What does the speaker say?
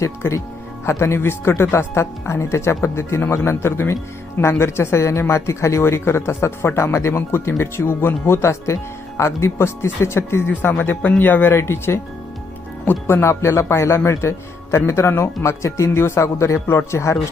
शेतकरी हाताने विस्कटत असतात आणि त्याच्या पद्धतीनं मग नंतर तुम्ही नांगरच्या सहाय्याने माती खालीवरी करत असतात. फटामध्ये मग कोथिंबीरची उगवण होत असते. अगदी 35 ते 36 दिवसामध्ये पण या व्हेरायटीचे उत्पन्न आपल्याला पाहायला मिळते. तर मित्रांनो, मागच्या 3 दिवस अगोदर हे प्लॉटचे हार्वेस्टिंग.